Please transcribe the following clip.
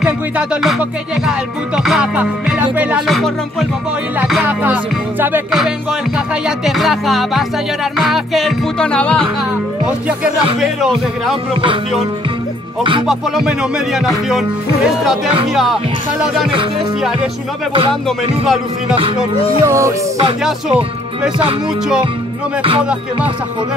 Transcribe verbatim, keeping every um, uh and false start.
Ten cuidado, loco, que llega el puto jaja. Me la pela, loco, rompo el bombo y la caja. Sabes que vengo el jaja ya te raja. Vas a llorar más que el puto navaja. Hostia, qué rapero de gran proporción. Ocupas por lo menos media nación. Estrategia, sala de anestesia. Eres un ave volando, menuda alucinación. Dios. Payaso, pesas mucho. No me jodas que vas a joder.